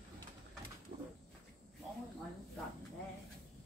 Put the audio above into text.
뻥을 많이 쌌네.